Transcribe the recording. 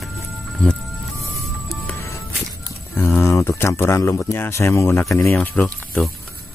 Untuk campuran lumutnya saya menggunakan ini ya Mas Bro. Tuh.